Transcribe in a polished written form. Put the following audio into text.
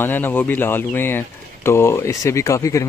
है ना वो भी लाल हुए हैं, तो इससे भी काफ़ी गर्मी।